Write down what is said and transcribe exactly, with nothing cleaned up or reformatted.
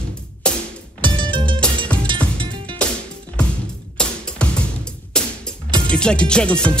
It's like a jungle sometimes.